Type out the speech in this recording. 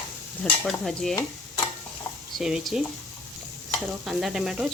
झटपट भाजी आहे शेवेची. सर्व कांदा टमॅटो.